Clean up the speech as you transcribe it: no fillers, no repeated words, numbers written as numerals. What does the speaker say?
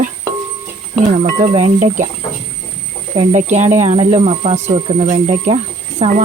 ഇനി നമുക്ക് വെണ്ടയ്ക്കയുടെ ആണല്ലോ മപ്പാസ് വെക്കുന്നത്. വെണ്ടയ്ക്ക, സവാള.